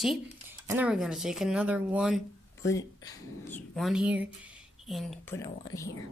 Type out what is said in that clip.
See? And then we're gonna take another one, put one here, and put one here.